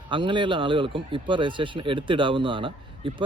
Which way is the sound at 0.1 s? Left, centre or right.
Centre.